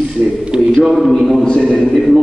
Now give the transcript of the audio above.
Quei giorni non se ne